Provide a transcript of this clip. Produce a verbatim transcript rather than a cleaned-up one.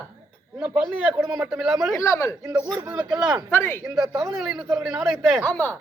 இன்னும் பழனியா குடும்பம் மட்டும் இல்லாமல் இல்லாமல் இந்த ஊர் பொதுமக்கள்லாம் சரி. இந்த தவணைகளை என்று சொல்லக்கூடிய நாடகத்தை ஆமா.